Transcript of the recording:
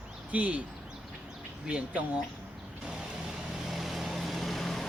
ที่ เวียงเจ้าเงาะ